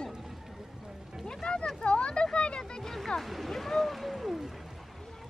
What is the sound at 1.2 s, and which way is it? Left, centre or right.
Music, centre.